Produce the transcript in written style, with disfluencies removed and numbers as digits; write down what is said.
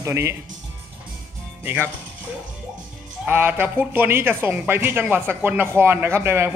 ตัวนี้ นี่ครับ จะพูดตัวนี้จะส่งไปที่จังหวัดสกลนครนะครับในวัน